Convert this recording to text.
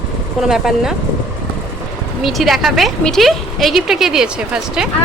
কোনো ব্যাপার না। মিঠি দেখাবে। মিঠি, এই গিফটটা কে দিয়েছে ফার্স্টে?